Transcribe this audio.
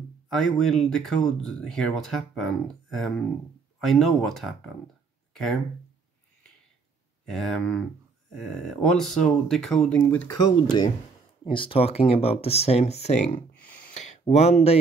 I will decode here what happened. I know what happened, okay? Also, Decoding with Cody is talking about the same thing. One day.